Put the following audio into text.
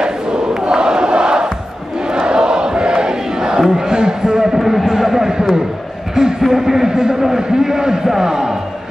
I wszyscy łapiemy się za barki. Wszyscy łapiemy się za barki. Jazda!